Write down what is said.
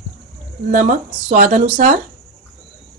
नमक स्वाद अनुसार।